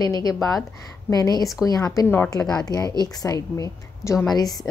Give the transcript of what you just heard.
लेने के बाद मैंने इसको यहाँ पे नॉट लगा दिया है एक साइड में, जो हमारी।